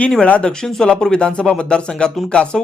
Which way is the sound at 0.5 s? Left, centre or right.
Centre.